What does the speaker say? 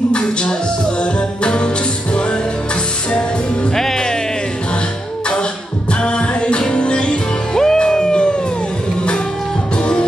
But I know just what to say. Hey! I N A. Woo!